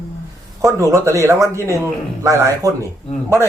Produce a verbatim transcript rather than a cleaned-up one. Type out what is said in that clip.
คนถูกลอตเตอรี่รางวัลที่หนึ่งหลายๆคนนี่ อืม บ่ได้